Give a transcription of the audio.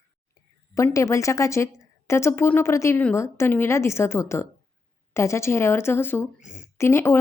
पण टेबलच्या काचेत त्याचं पूर्ण प्रतिबिंब तन्वीला दिसत होतं. त्याच्या चेहऱ्यावरचं हसू तिने.